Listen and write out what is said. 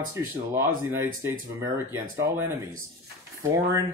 Constitution and the laws of the United States of America against all enemies, foreign.